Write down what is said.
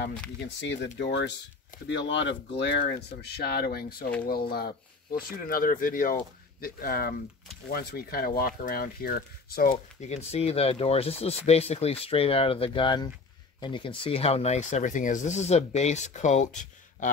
You can see the doors. There'll be a lot of glare and some shadowing, so we'll shoot another video once we kind of walk around here. So you can see the doors. This is basically straight out of the gun, and you can see how nice everything is. This is a base coat.